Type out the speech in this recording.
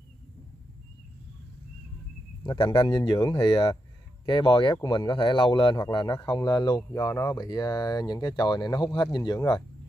Nó cạnh tranh dinh dưỡng thì cái bo ghép của mình có thể lâu lên hoặc là nó không lên luôn, do nó bị những cái chồi này nó hút hết dinh dưỡng rồi.